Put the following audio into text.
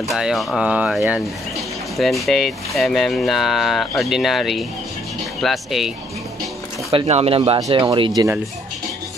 Tayo, ayan. 28 mm na ordinary, class A. Nagpalit na kami ng baso, yung original.